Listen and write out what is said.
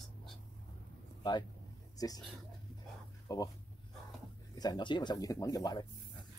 Five, six, four. Cái sàn nhỏ xíu mà sao vẫn vòng hoài vậy.